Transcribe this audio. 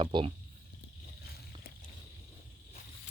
ครับผม